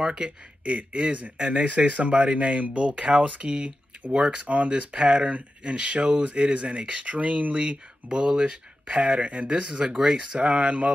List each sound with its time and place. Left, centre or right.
0.0 s speech: right
4.6 s speech: right
8.1 s speech: right
8.8 s speech: right
9.5 s speech: right